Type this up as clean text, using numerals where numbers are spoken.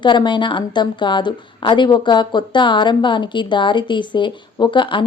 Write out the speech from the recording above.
కరమైన అంతం కాదు. అది ఒక కొత్త ఆరంభానికి దారితీసే ఒక.